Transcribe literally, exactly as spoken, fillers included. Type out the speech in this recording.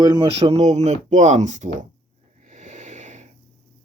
Вельми шановне панство.